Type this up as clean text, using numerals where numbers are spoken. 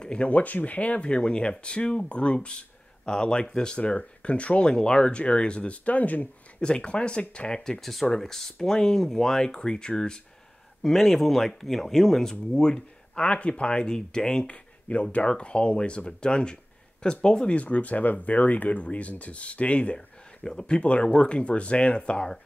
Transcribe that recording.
You know, what you have here when you have two groups like this that are controlling large areas of this dungeon is a classic tactic to sort of explain why creatures, many of whom, like, you know, humans, would occupy the dank, you know, dark hallways of a dungeon. Because both of these groups have a very good reason to stay there. You know, the people that are working for Xanathar